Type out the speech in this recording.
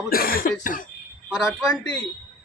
ప్రభుత్వమే చేసింది. మరి అటువంటి